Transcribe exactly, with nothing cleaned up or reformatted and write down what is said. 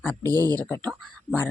அப்படியே இருக்கட்டும். மறு.